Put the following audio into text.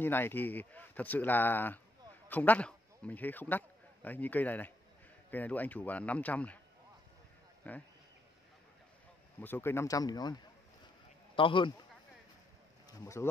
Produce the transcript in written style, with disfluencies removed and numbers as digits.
Như này thì thật sự là không đắt đâu, mình thấy không đắt. Đấy, như cây này này, cây này lúc anh chủ bảo là 500 này. Đấy. Một số cây 500 thì nó to hơn. Một số.